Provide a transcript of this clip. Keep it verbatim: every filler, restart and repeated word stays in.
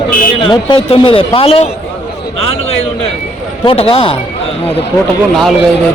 ముప్పై తొమ్మిది. పాలు? నాలుగు ఐదు ఉన్నాయి. పూటకా? అది పూటకు నాలుగు ఐదు.